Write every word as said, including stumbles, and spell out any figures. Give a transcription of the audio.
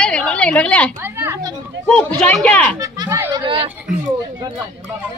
Le le le. Ku kujanja.